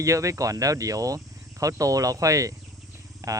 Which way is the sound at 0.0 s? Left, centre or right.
Right.